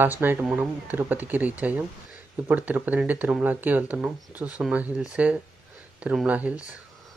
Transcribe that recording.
Last night మనం తిరుపతికి reach అయ్యాం. ఇప్పుడు తిరుపతి నుండి తిరుమలకి వెళ్తున్నాం. చూస్తున్న హిల్సే తిరుమల హిల్స్.